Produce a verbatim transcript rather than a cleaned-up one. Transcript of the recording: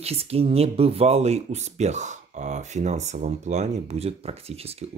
Небывалый успех в финансовом плане будет практически.